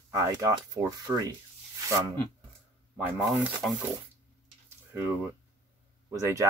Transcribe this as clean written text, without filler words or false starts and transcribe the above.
I got for free from my mom's uncle, who was a